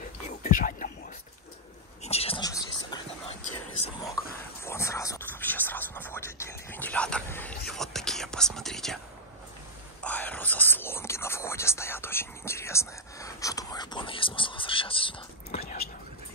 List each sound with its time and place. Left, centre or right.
0.4 s whispering: left
2.0 s whispering: centre
4.6 s a sound: centre
10.0 s whispering: centre